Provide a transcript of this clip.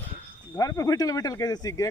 घर पे बैठल बैठल कैसे सीख गए?